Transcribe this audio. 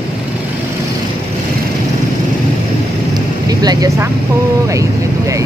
Ini belanja sampo kayak gitu-gitu guys.